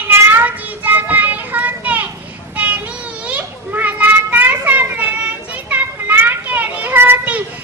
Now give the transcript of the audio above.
नाव जिजाबाई होते. त्यांनी मराठा साम्राज्याची स्थापना केली होती.